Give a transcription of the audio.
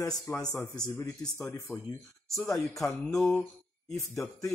Plans and feasibility study for you so that you can know if the